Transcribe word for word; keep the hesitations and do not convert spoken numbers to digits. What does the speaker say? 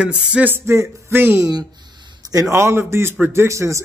Consistent theme in all of these predictions.